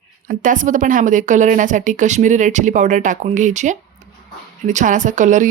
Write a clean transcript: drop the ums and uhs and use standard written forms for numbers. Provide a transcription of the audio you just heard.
आणि त्यासोबत आपण ह्यामध्ये कलर येण्यासाठी काश्मीरी red chilli powder टाकून घ्यायची आहे आणि छान असा कलर.